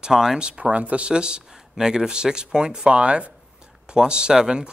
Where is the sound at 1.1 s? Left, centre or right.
Right.